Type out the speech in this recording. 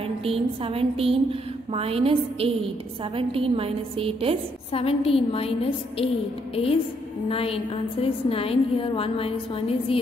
17. 17 minus 8. 17 minus 8 is 17 minus 8 is 9. Answer is 9. Here 1 minus 1 is 0.